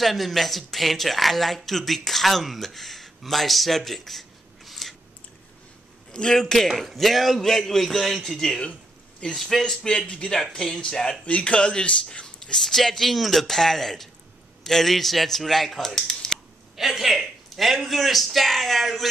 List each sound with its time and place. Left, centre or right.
0.0 s speech: centre
6.3 s speech: centre
9.2 s speech: left
10.3 s speech: centre
11.2 s speech: left
12.5 s speech: centre
16.1 s typing: centre
16.7 s a man's voice: centre
17.5 s a sound: centre
17.8 s speech: centre